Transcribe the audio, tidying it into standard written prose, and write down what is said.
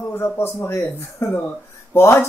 Eu já posso morrer. Não. Pode.